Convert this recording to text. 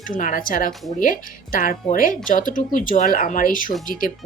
একটু নাড়াচাড়া করে তারপরে যতটুকু জল আমার এই সবজিতে।